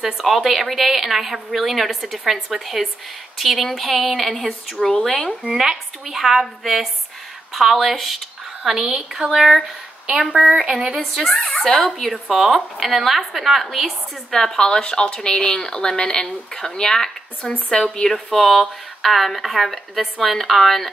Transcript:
This all day, every day, and I have really noticed a difference with his teething pain and his drooling. Next, we have this polished honey color amber, and it is just so beautiful. And then last but not least is the polished alternating lemon and cognac. This one's so beautiful. I have this one on